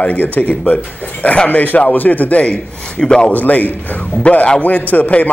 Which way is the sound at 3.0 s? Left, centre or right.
Centre.